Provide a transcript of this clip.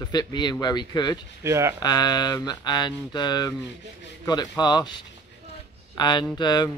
To fit me in where he could. Yeah. And got it passed, and.